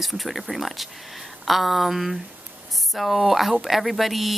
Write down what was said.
From Twitter, pretty much. So I hope everybody